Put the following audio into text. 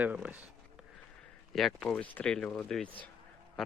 Дивимось, як повистрілювало, дивіться.